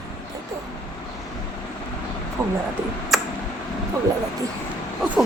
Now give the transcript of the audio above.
তাই তো? ফোগলা দাদি, ফোগলা দাদি।